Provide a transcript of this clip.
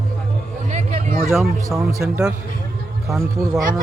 Mojam sound centre, Khanpur, Varanasi.